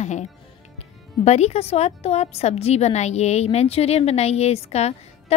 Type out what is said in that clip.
है। बरी का स्वाद तो आप सब्जी बनाइए, मंचूरियन बनाइए इसका, तब।